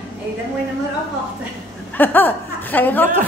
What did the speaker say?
Hé, daar moet je nog maar afwachten. Geen ratten.